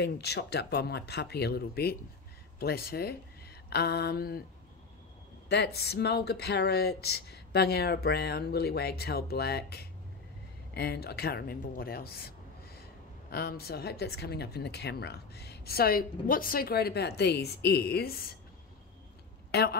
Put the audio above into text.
Been chopped up by my puppy a little bit, bless her. That's Mulga Parrot, Bungara Brown, Willy Wagtail Black, and I can't remember what else. So I hope that's coming up in the camera. So what's so great about these is our